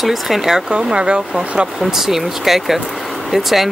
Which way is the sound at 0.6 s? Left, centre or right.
Right.